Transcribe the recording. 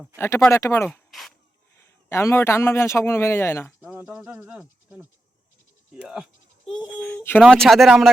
একটা পারো, একটা পারো। এমনভাবে টান মারবে যেন সবগুলো ভেঙে যায় না। না না, টানো টানো টানো টানো। শোনা, আমার ছাদের আমরা।